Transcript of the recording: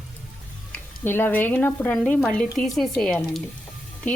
ఇలా వేగినప్పుడు అండి మళ్ళీ తీసేసేయాలండి.